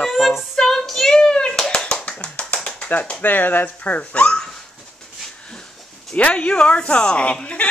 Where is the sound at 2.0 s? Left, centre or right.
Left.